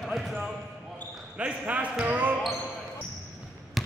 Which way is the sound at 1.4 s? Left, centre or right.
Centre.